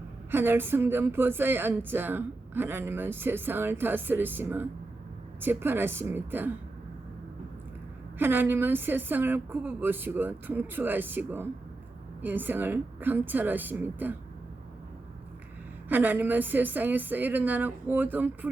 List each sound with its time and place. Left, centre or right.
0.3 s a woman's voice: centre
8.2 s a woman's voice: centre
15.9 s a woman's voice: centre